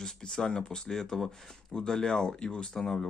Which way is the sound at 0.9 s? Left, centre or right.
Centre.